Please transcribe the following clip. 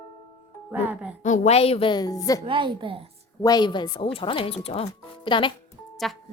Rabbit. 응, waves. Rabbit. Waves. 오, 잘하네, 진짜. 그 다음에, 자,